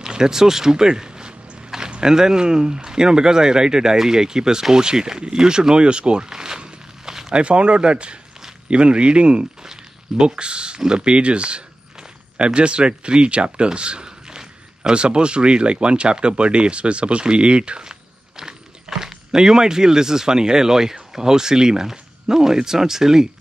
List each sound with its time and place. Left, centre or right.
0.0 s speech: centre
7.3 s speech: right
9.6 s a sound: right
10.2 s speech: right
14.0 s speech: right
18.3 s speech: centre